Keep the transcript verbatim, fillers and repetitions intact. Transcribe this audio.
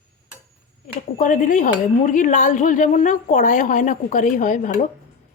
এটা কুকারে দিলেই হবে। মুরগির লাল ঝোল যেমন না কড়াইয়ে হয় না, কুকারেই হয় ভালো।